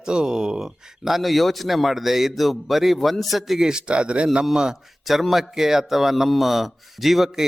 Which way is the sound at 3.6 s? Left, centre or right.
Centre.